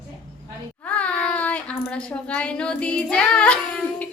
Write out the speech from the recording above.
High, আমরা সবাই নদী যাই।